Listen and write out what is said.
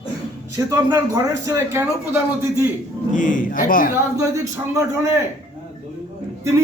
সে তো আপনার ঘরের ছেলে, কেন প্রধান অতিথি? কি একটি রাজনৈতিক সংগঠনে তিনি।